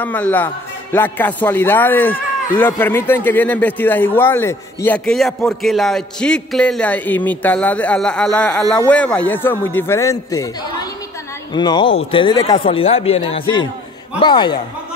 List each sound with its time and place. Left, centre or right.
0.0 s a man's voice: centre